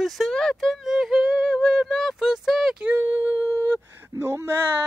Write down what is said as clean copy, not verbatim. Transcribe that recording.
Certainly he will not forsake you, no matter.